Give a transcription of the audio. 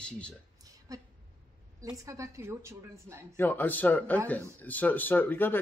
Caesar. But let's go back to your children's names. Yeah, so, okay. So we go back.